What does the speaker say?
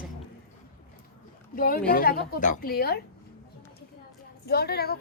জলটা দেখো কত ক্লিয়ার, জলটা দেখো।